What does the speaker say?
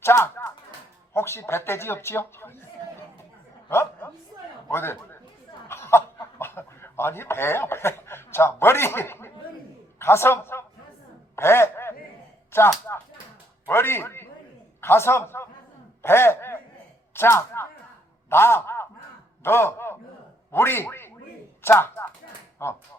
짝. 혹시 배떼지 없지요? 어? 어디? 아니, 배야, 배. 자, 머리, 가슴, 배, 짝. 머리, 가슴, 배, 짝. 나, 너, 우리, 짝.